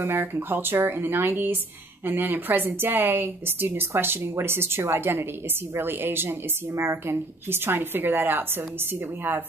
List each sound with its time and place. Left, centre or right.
0.0 s speech: right
6.7 s speech: right